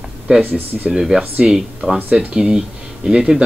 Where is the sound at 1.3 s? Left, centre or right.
Centre.